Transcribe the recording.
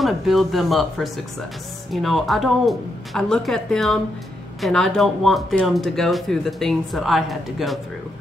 Want to build them up for success. You know, I look at them and I don't want them to go through the things that I had to go through.